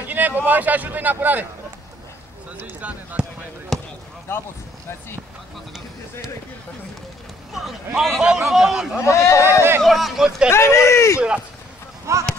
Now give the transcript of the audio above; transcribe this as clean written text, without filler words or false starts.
Ghine, coboară și ajută în apărare. Să zici, Dane, dacă mai vrei. Da, boss, mersi. Faul, faul, faul! Deni!